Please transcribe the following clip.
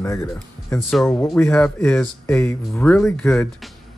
Negative. And so what we have is a really good